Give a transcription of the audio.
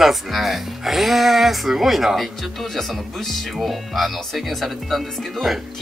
たんですね。はい。へえ、すごいな。で、一応当時はその物資を制限されてたんですけど、